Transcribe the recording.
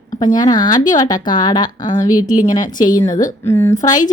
അപ്പം ഞാൻ ആദ്യമായിട്ടാണ് കാട വീട്ടിലിങ്ങനെ ചെയ്യുന്നത്. ഫ്രൈ.